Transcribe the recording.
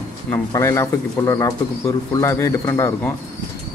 நம்ம பழைய லாஃப்ட்டுக்கு இப்போ உள்ள லாஃப்ட்டுக்கு ஃபுல்லாகவே டிஃப்ரெண்ட்டாக இருக்கும்.